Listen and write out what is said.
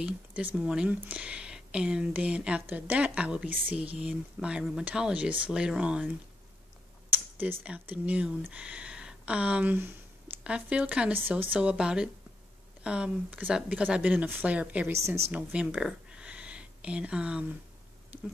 This morning, and then after that I will be seeing my rheumatologist later on this afternoon. I feel kind of so-so about it because I've been in a flare-up ever since November, and I'm